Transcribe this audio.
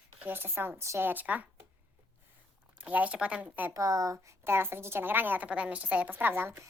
Tu jeszcze są trzy jajeczka. Ja jeszcze potem, teraz to widzicie nagranie, ja to potem jeszcze sobie posprawdzam.